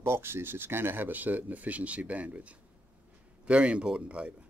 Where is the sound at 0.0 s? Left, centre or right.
Right; by 4.5 s centre.